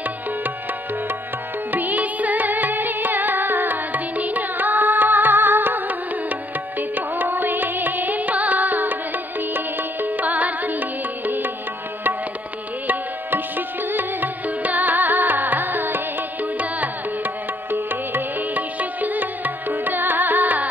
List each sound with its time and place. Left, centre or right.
1.7 s music: right
12.8 s music: right